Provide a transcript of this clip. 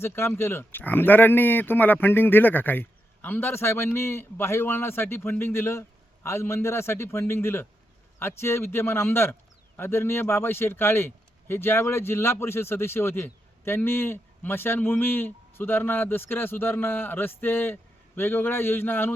काम केलं. आमदारांनी तुम्हाला फंडिंग दिलं का काही? आमदार साहेबांनी बाह्यवळणासाठी फंडिंग दिलं, आज मंदिरासाठी फंडिंग दिलं. आजचे विद्यमान आमदार आदरणीय बाबा शेठ काळे हे ज्यावेळेस जिल्हा परिषद सदस्य होते, त्यांनी मशानभूमी सुधारणा, दसकऱ्या सुधारणा, रस्ते, वेगवेगळ्या योजना आणून.